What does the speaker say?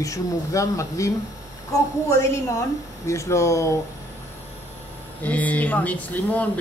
בישול מוקדם, מקדים. Con jugo de limón. יש לו מיץ לימון. מיץ לימון.